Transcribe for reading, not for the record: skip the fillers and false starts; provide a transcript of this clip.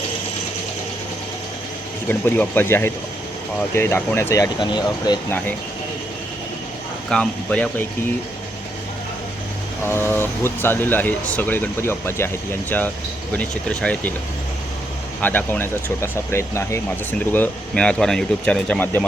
गणपती बाप्पा जे आहेत ते दाखवण्याचा या ठिकाणी प्रयत्न आहे. काम बऱ्यापैकी होत चाललेलं आहे. सगळे गणपती बाप्पा जे आहेत यांच्या गणेश चित्रशाळेतील हा दाखवण्याचा छोटासा प्रयत्न आहे माझा सिंधुदुर्ग मेळात्वारा यूट्यूब चॅनलच्या माध्यमातून.